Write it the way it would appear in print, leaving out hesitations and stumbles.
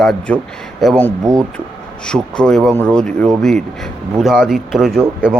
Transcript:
রাজযোগ এবং বুধ, শুক্র এবং রবির বুধাদিত্য যোগ এবং।